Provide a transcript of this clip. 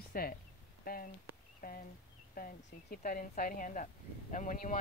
Sit. Bend, bend, bend. So you keep that inside hand up. And when you want